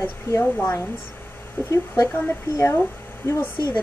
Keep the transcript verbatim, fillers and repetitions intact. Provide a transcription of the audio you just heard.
P O lines. If you click on the P O, you will see that